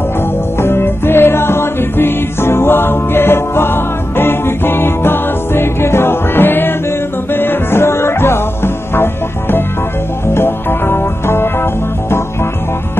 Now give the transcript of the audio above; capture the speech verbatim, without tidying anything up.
Dead on your feet, you won't get far if you keep on sticking your hand in the medicine jar.